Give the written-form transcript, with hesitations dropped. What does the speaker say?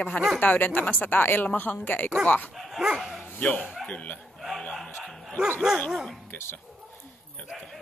Vähän niin kuin täydentämässä tämä Elma-hanke, eikö vaan? Joo, kyllä. Me ollaan myöskin mukana siinä Elma-hankkeessa, jotka